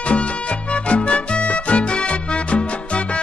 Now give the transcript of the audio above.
(no speech)